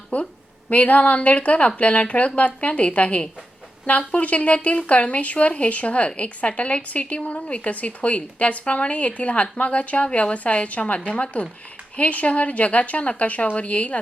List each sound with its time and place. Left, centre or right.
0.1 s a woman's voice: left